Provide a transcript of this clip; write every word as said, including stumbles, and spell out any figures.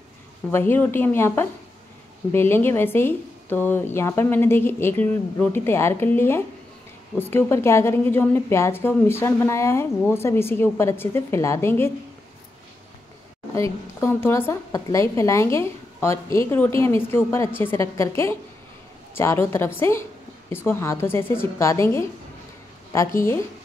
वही रोटी हम यहाँ पर बेलेंगे वैसे ही। तो यहाँ पर मैंने देखिए एक रोटी तैयार कर ली है। उसके ऊपर क्या करेंगे, जो हमने प्याज का मिश्रण बनाया है वो सब इसी के ऊपर अच्छे से फैला देंगे। और इसको हम थोड़ा सा पतला ही फैलाएंगे और एक रोटी हम इसके ऊपर अच्छे से रख करके चारों तरफ से इसको हाथों से ऐसे चिपका देंगे ताकि ये।